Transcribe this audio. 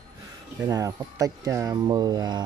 Đây là Fostex M.